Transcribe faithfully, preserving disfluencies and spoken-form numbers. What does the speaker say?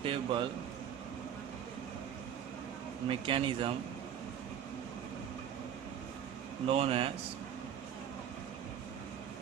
Table mechanism known as.